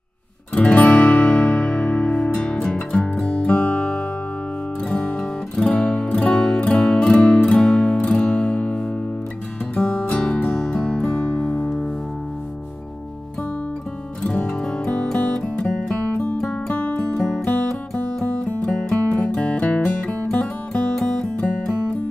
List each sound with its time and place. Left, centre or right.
0.6 s music: left
3.4 s music: left
10.5 s music: centre
11.1 s music: left
14.2 s music: centre
16.6 s music: left